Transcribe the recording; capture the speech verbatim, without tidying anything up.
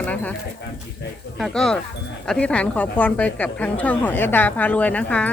นะคะ ค่ะก็อธิษฐานขอพรไปกับทางช่องของเอดาพารวยนะคะ